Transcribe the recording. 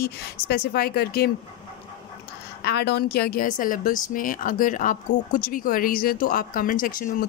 Specify करके add on किया गया है सिलेबस में। अगर आपको कुछ भी क्वेरीज है तो आप कमेंट सेक्शन में।